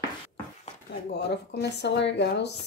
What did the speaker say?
Agora eu vou começar a largar os